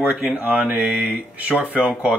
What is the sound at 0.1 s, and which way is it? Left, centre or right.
Speech, right.